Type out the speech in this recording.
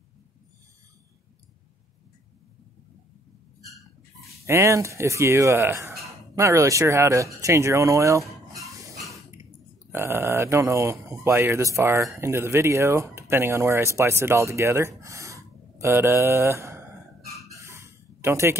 And if you not really sure how to change your own oil, I don't know why you're this far into the video, depending on where I spliced it all together, but don't take